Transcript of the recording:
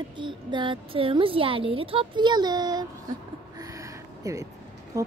Dağıttığımız yerleri toplayalım. Evet.